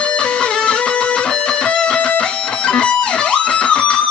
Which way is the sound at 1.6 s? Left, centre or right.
Left.